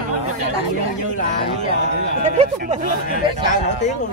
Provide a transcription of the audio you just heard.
Như là sao nổi tiếng luôn.